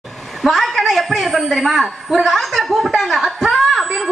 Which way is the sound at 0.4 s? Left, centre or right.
Centre.